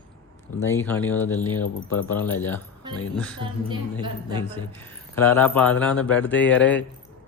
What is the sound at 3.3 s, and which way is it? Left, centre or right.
A woman's voice, centre.